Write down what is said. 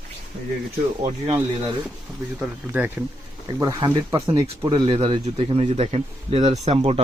এই যে কিছু অরিজিনাল লেদারের, আপনি জুতাটা একটু দেখেন, একবার 100% এক্সপোর্টের লেদারের জুতো। এখানে যে দেখেন লেদারের স্যাম্পলটা।